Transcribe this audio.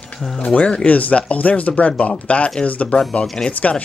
Where is that? Oh, there's the bread bug. That is the bread bug, and it's got a